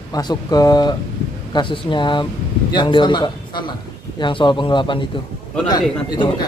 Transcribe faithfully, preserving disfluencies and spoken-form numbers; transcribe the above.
Masuk ke kasusnya Bang Deoli, Ya, sama, Pak, sama. Yang soal penggelapan itu. Oh, nanti, nanti itu bukan.